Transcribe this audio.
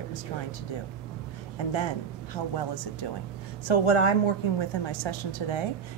It was trying to do. And then, how well is it doing? So what I'm working with in my session today